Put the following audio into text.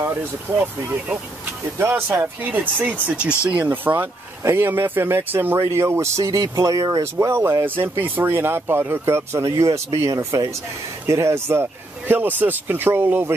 Is a cloth vehicle. It does have heated seats that you see in the front, AM, FM, XM radio with CD player, as well as MP3 and iPod hookups and a USB interface. It has the hill assist control over